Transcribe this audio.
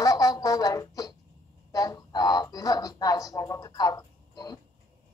All go very thick, then will not be nice for watercolor. Okay.